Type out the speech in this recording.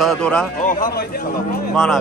Дора. Мана.